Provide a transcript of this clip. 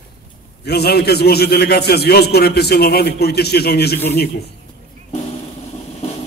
Wiązankę złoży delegacja Związku Represjonowanych Politycznie Żołnierzy Górników.